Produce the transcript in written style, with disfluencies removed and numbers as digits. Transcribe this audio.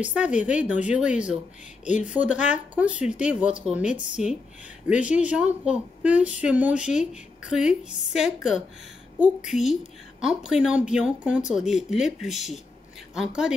S'avérer dangereuse. Il faudra consulter votre médecin. Le gingembre peut se manger cru, sec ou cuit en prenant bien compte de l'éplucher. En cas de